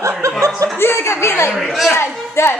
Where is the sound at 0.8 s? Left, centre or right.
Left.